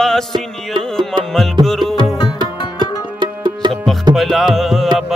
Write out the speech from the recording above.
اباسین یم ملګرو، زه په خپله.